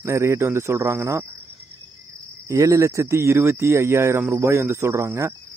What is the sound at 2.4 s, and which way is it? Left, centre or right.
Cricket, right.